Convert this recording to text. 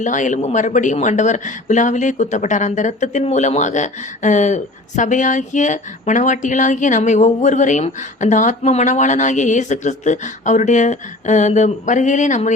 எல்லா எலும்பும் மறுபடியும் ஆண்டவர் விழாவிலே குத்தப்பட்டார். அந்த இரத்தத்தின் மூலமாக சபையாகிய மணவாட்டிகளாகிய நம்மை ஒவ்வொருவரையும் அந்த ஆத்ம மணவாளனாகிய இயேசு கிறிஸ்து அவருடைய அந்த வருகையிலே நம்மை.